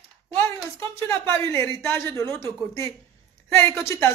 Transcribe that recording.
Warriors, comme tu n'as pas eu l'héritage de l'autre côté, c'est que tu t'as.